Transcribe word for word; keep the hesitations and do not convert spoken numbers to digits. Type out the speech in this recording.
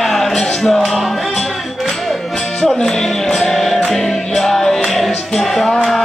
Hjertet slår, så længe vil jeg elske dig.